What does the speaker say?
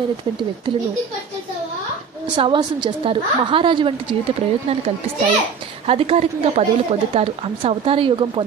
అయినటువంటి వ్యక్తులను సహవాసం చేస్తారు. మహారాజు వంటి జీవిత ప్రయోజనాలు కల్పిస్తాయి. అధికారికంగా పదవులు పొందుతారు. హంస అవతార యోగం.